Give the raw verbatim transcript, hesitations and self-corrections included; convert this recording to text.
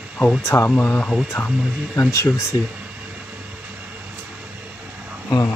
好慘啊！好慘啊！呢間超市，嗯。